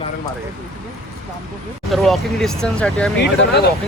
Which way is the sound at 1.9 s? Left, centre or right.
Centre.